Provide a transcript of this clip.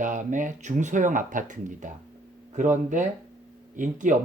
다음에 중소형 아파트입니다. 그런데 인기